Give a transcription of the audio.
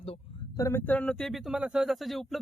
तर मित्रांनो, ते बी तुम्हाला सहजासहजी उपलब्ध.